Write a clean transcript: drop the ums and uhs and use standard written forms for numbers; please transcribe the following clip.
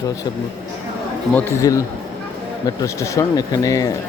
হচ্ছে আপনার Motijheel metro station. এখানে।